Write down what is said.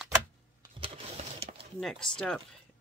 Next up